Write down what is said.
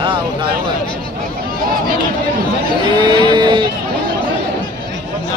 हाँ, उठाया हुआ है।